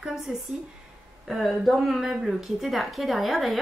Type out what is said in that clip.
Comme ceci, dans mon meuble qui est derrière d'ailleurs.